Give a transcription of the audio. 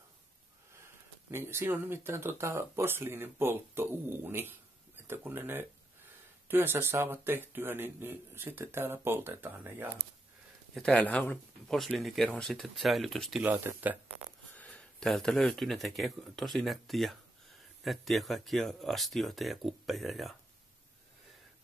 Niin siinä on nimittäin posliinin polttouuni, että kun ne työnsä saavat tehtyä, niin sitten täällä poltetaan ne. Ja täällähän on posliinikerhon sitten säilytystilat, että täältä löytyy, ne tekee tosi nättiä kaikkia astioita ja kuppeja ja